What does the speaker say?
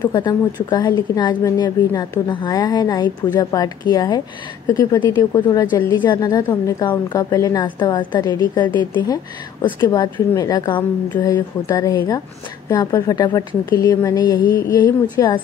तो ख़त्म हो चुका है, लेकिन आज मैंने अभी ना तो नहाया है ना ही पूजा पाठ किया है, क्योंकि पतिदेव को थोड़ा जल्दी जाना था, तो हमने कहा उनका पहले नाश्ता वास्ता रेडी कर देते हैं, उसके बाद फिर मेरा काम जो है होता रहेगा। यहाँ पर फटाफट इनके लिए मैंने यही मुझे।